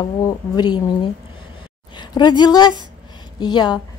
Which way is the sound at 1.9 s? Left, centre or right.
Centre.